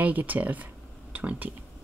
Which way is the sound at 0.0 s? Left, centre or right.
Right.